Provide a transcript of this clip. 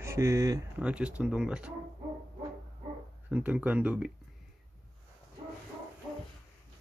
Și acest îndungat. Sunt încă în dubii.